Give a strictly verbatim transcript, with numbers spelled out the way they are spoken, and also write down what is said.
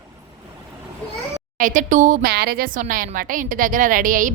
అయితే two marriages ఉన్నాయన్నమాట. ఇంటి దగ్గర రెడీ అయ్యి.